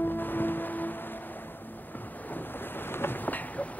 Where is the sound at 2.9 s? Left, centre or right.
Left.